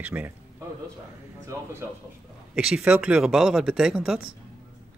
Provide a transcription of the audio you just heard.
Niks meer. Oh, dat is waar. Het is wel een gezelschapsspel. Ik zie veel kleuren ballen, wat betekent dat?